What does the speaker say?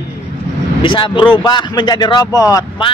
Bisa berubah menjadi robot.